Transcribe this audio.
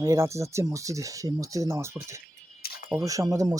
এই রাতে যাচ্ছি মসজিদে, সেই মসজিদে নামাজ পড়তে। অবশ্য আমাদের।